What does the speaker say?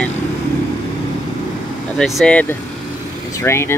As I said, it's raining.